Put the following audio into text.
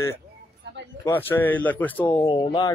Qua c'è questo lago.